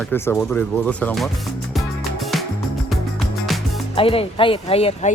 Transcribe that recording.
Arkadaşlar bu arada Red Bull'a da selamlar. Hayır, hayır, hayır, hayır, hayır.